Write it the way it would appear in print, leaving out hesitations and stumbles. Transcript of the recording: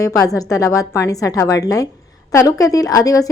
पाझर तलावात पाणीसाठा वाढलाय. तालुक्यातील आदिवासी.